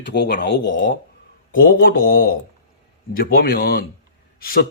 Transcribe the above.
Go가 나오고, 고고도 이제 보면.